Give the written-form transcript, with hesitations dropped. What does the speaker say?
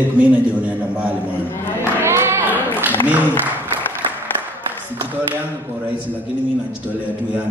Mimi najua unaenda mbali mwana. Na mimi sijitoleangi kwa urahisi, lakini mimi najitolea tu yani.